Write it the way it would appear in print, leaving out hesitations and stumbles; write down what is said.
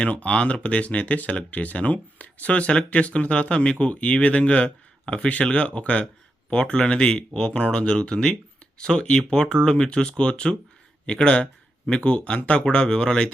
నేను ఆంధ్రప్రదేశ్ని అయితే సెలెక్ట్ చేశాను. సో సెలెక్ట్ చేసుకున్న తర్వాత మీకు ఈ విధంగా అఫీషియల్గా ఒక పోర్టల్ అనేది ఓపెన్ అవ్వడం జరుగుతుంది. సో ఈ పోర్టల్లో మీరు చూసుకోవచ్చు, ఇక్కడ మీకు అంతా కూడా వివరాలు అయితే.